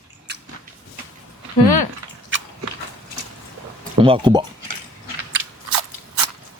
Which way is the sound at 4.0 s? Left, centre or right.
Centre.